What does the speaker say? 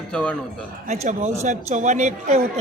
चव्हाण होता. अच्छा, भाऊसाहेब चव्हाण एकटे होते.